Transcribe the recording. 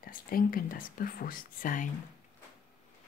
Das Denken, das Bewusstsein.